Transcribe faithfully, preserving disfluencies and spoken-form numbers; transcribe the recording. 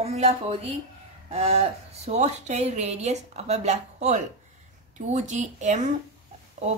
Formula for the uh, Schwarzschild radius of a black hole, two G M.